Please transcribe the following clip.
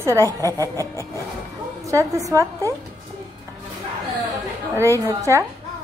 それ。Zijn de zwarte? Reno-chan?